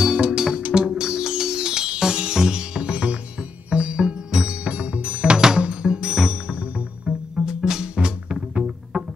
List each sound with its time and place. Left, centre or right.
0.0 s music: right
6.4 s music: right
7.3 s music: centre